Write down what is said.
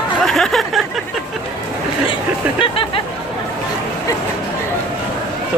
So,